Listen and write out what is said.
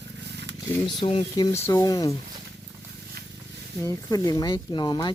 กิมซุงกิมซุง มีขึ้นอีกไหมหน่อไม้